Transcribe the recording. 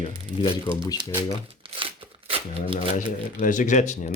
Widać go buźkę jego. Ale na razie leży grzecznie.